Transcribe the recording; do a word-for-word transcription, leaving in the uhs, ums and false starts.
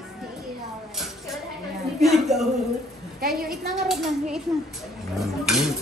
Kaya you eat na nga rin na. You eat na. Mm.